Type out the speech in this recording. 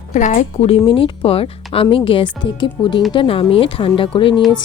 প্রায় 20 মিনিট পর আমি গ্যাস থেকে পুডিংটা নামিয়ে ঠান্ডা করে নিয়েছি।